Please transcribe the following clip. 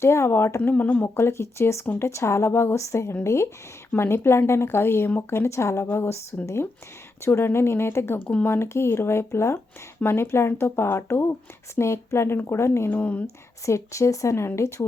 ఆ వాటర్ని మనం మొక్కలకి ఇచ్చేసుకుంటే చాలా బాగా వస్తాయండి. మనీ ప్లాంట్ అయినా కాదు, ఏ మొక్క అయినా చాలా బాగా వస్తుంది. చూడండి, నేనైతే గుమ్మానికి ఇరువైపులా మనీ ప్లాంట్తో పాటు స్నేక్ ప్లాంట్ని కూడా నేను సెట్ చేశానండి.